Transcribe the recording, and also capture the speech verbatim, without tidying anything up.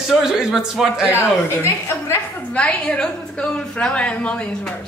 Sowieso iets met zwart en rood. Ja, Ik denk oprecht dat wij in rood moeten komen, de vrouwen en mannen in zwart.